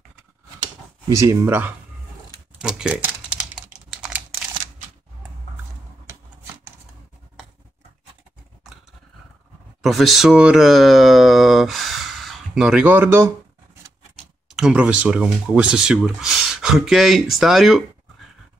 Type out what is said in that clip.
Mi sembra. Ok. Professor, non ricordo. È un professore comunque, questo è sicuro. Ok, Staryu.